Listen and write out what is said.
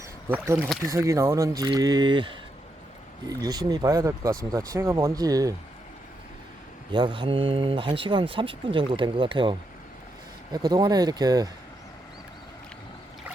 어떤 호피석이 나오는지 유심히 봐야 될 것 같습니다. 제가 뭔지 약 한 1시간 30분 정도 된 것 같아요. 그동안에 이렇게.